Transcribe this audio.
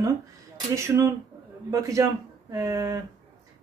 Bir de şunun bakacağım.